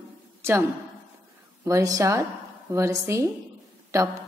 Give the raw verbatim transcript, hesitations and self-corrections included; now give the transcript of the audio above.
ચમ. વરસાદ વરસે ટપ.